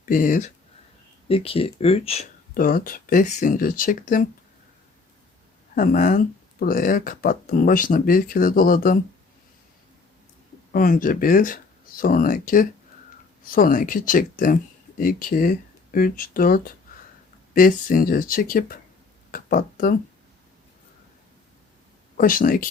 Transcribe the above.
1 2 3 4 5 zincir çektim. Hemen buraya kapattım. Başına bir kere doladım. Önce bir, sonra iki, sonra iki çektim. 2 3 4 5 zincir çekip kapattım. Başına iki